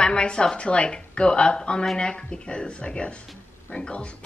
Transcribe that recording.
Find myself to like go up on my neck because I guess wrinkles.